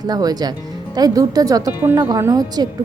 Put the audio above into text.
হয়ে যায়। তাই দুধটা যতক্ষণ না ঘন হচ্ছে একটু।